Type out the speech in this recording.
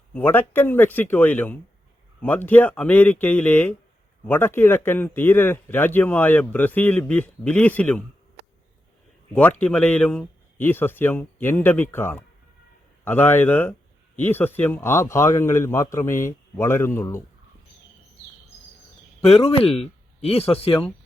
വടക്കൻ മെക്സിക്കോയിലും മധ്യ അമേരിക്കയിലെ വടക്കിഴക്കൻ തീര രാജ്യമായ ബ്രസീൽ ബിലീസിലും ഗ്വാട്ടിമലയിലും ഈ സസ്യം എൻഡമിക്കാണ്. അതായത് ഈ സസ്യം ആ ഭാഗങ്ങളിൽ മാത്രമേ വളരുന്നുള്ളൂ. പെറുവിൽ ഈ സസ്യം